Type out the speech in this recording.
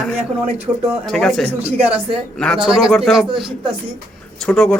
আমি এখন অনেক ছোট, অনেক ঠিক আছে। কিছু শিকার আছে। দাদার না, ছোট করতে কাছ থেকে আস্তে আস্তে শিখতাছি। ছোট।